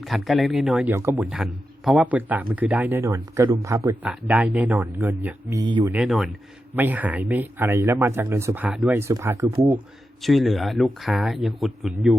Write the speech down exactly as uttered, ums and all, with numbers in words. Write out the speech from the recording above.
ขัดก็เล็กน้อยๆเดี๋ยวก็หมุนทัน เพราะว่าปุตตะมันคือได้แน่นอน กระดุมพระปุตตะได้แน่นอนเงินเนี่ยมีอยู่แน่นอน ไม่หายไม่อะไรแล้วมาจากเงินสุภาด้วยสุภาคือผู้ช่วยเหลือลูกค้ายังอุดหนุนอยู่